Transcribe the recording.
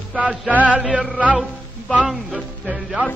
Želje raud, bangas.